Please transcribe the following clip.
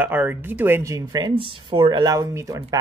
Our Gituengine friends for allowing me to unpack